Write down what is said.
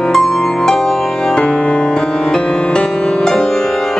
(no speech)